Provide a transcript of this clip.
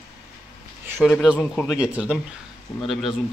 Şöyle biraz un kurdu getirdim. Bunlara biraz un